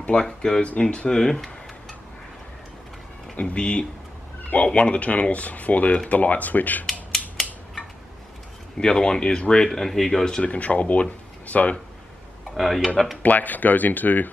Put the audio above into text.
Black goes into the, well, one of the terminals for the light switch. The other one is red, and he goes to the control board. So yeah, that black goes into